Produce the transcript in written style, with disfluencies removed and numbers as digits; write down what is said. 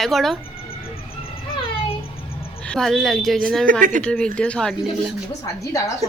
করো, ভালো লাগছে, ওই জন্য আমি মার্কেটের ভিডিও শর্ট নিলাম। সাজিয়ে দাঁড়া।